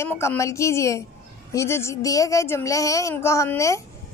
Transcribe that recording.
मुकम्मल कीजिए। ये जो दिए गए जुमले हैं इनको हमने।